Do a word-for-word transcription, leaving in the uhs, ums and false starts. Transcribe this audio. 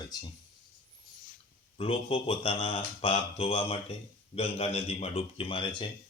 છે. લોકો પોતાના પાપ ધોવા માટે ગંગા નદીમાં ડૂબકી મારે છે.